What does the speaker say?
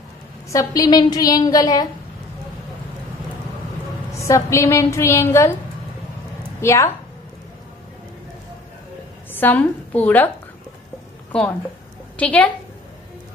Supplementary angle है, supplementary angle या संपूरक कोण, ठीक है।